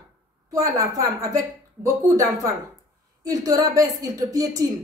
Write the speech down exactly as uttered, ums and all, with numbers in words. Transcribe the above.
Toi, la femme, avec beaucoup d'enfants, il te rabaisse, il te piétine.